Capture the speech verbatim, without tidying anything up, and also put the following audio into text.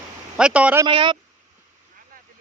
ไปต่อได้ไหมครับ